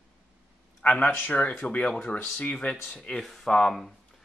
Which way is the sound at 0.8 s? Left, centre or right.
Left.